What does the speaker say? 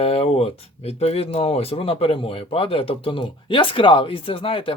От, відповідно, ось, руна перемоги падає. Тобто, ну, яскрав. І це, знаєте,